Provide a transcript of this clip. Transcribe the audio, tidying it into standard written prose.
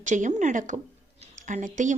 நிச்சயம் நடக்கும். அனைத்தையும்.